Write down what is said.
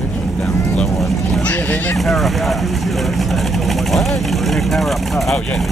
Down low RPM. Yeah, they make power up high. What? They make power up high. Oh yeah.